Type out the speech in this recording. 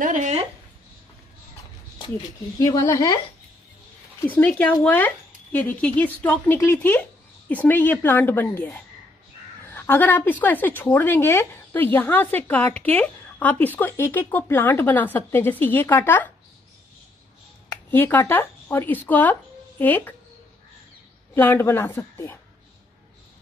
है, ये देखिए ये वाला है, इसमें क्या हुआ है, ये देखिए ये स्टॉक निकली थी, इसमें ये प्लांट बन गया है। अगर आप इसको ऐसे छोड़ देंगे तो यहाँ से काट के आप इसको एक एक को प्लांट बना सकते हैं। जैसे ये काटा, ये काटा और इसको आप एक प्लांट बना सकते हैं।